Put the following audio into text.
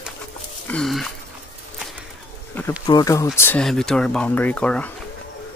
এটা পুরোটা হচ্ছে ভিতরের বাউন্ডারি করা।